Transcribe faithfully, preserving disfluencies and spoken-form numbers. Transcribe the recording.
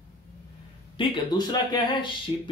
ठीक है। दूसरा क्या है?